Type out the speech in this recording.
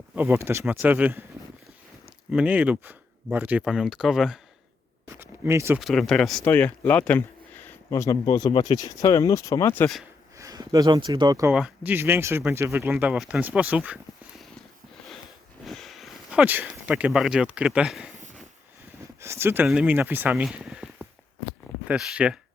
Obok też macewy, mniej lub bardziej pamiątkowe. W miejscu, w którym teraz stoję, latem można było zobaczyć całe mnóstwo macew leżących dookoła. Dziś większość będzie wyglądała w ten sposób, choć takie bardziej odkryte, z czytelnymi napisami też się